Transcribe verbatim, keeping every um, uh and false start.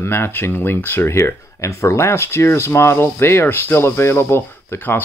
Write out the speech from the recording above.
Matching links are here. And for last year's model, they are still available. The cost